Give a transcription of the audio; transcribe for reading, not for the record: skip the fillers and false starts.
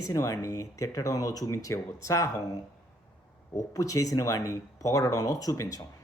చేసిన వాడిని తిట్టడంలో చూపించే ఉత్సాహం ఒప్పు చేసిన వాడిని పొగడడంలో చూపించం.